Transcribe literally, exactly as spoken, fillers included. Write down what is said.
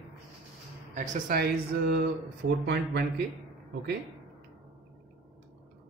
Exercise four point one के। Okay.